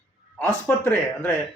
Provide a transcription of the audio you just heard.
ಆಸ್ಪತ್ರೆ ಅಂದರೆ.